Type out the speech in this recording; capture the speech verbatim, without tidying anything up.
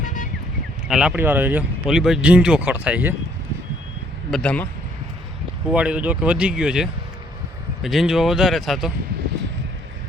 આ લાપડીવાળો એરિયો, ઓલી બાજુ ઝીંઝો ખડ થાય છે બધામાં. કુવાડી તો જો કે વધી ગયો છે, ઝીંઝવો વધારે થતો.